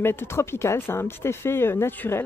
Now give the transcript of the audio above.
Mettre tropical, ça a un petit effet naturel.